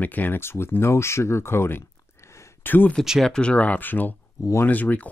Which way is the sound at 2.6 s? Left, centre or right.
Left.